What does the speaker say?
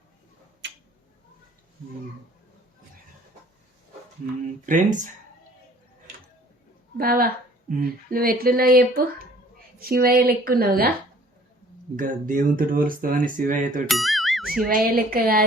Friends. బావా, నువ్వు ఎట్లున్నావు చెప్పు. శివయ్య లెక్కున్నావుగా. ఇంకా దేవునితో పోలుస్తావని శివయ్యతోటి. శివయ్య లెక్క కాదు.